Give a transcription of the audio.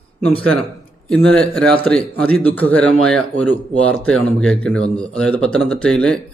നമസ്കാരം. ഇന്നലെ രാത്രി അതിദുഃഖകരമായ ഒരു വാർത്തയാണ് നമുക്ക് കേൾക്കേണ്ടി വന്നത്. അതായത് പത്തനംതിട്ടയിലെ